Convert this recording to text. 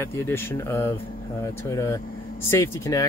At the addition of Toyota Safety Connect.